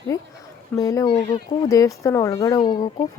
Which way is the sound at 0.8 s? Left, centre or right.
Centre.